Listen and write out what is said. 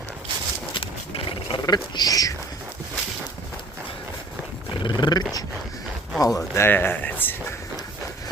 Молодець.